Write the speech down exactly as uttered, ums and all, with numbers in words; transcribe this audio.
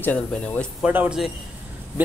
Channel पर नए हो फटाफट से।